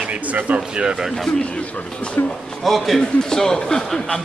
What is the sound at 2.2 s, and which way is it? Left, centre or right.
Speech, left.